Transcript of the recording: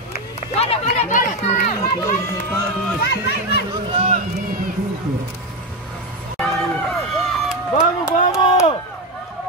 Bora, bora, bora! Vamos, vamos!